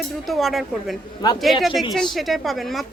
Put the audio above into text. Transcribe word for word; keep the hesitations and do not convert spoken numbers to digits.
দ্রুত অর্ডার করবেন। যেটা মাত্র একশো বিশ। দেখছেন সেটাই পাবেন মাত্র।